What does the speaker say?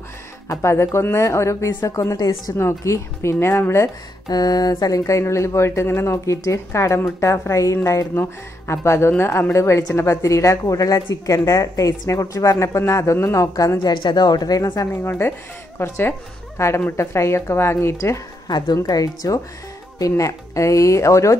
അപ്പോൾ അതൊക്കെ ഒന്ന് ഓരോ പീസൊക്കെ ഒന്ന് ടേസ്റ്റ് നോക്കി. പിന്നെ നമ്മൾ സലീംക്ക അതിനുള്ളിൽ പോയിട്ട് ഇങ്ങനെ നോക്കിയിട്ട് കാടമുട്ട ഫ്രൈ ഉണ്ടായിരുന്നു. അപ്പോൾ അതൊന്ന് നമ്മൾ വെളിച്ചെണ്ണ പത്തിരിയുടെ കൂടെയുള്ള ചിക്കന്റെ ടേസ്റ്റിനെ കുറിച്ച് പറഞ്ഞപ്പോൾ എന്നാൽ അതൊന്ന് നോക്കാമെന്ന് വിചാരിച്ചു. അത് ഓർഡർ ചെയ്യുന്ന സമയം കൊണ്ട് കുറച്ച് കാടമുട്ട ഫ്രൈ ഒക്കെ വാങ്ങിയിട്ട് അതും കഴിച്ചു. പിന്നെ ഈ ഓരോ